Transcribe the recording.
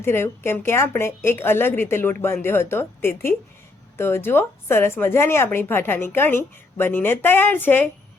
રહ્યું, કેમ કે આપણે એક અલગ રીતે લોટ બાંધ્યો હતો તેથી. તો જુઓ, સરસ મજાની આપણી ભાઠાની કણી બનીને તૈયાર છે.